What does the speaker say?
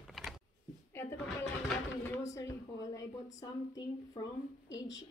Ito pa pala ang ating grocery haul. I bought something from H.